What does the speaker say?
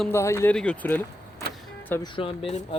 Daha ileri götürelim. Tabii şu an benim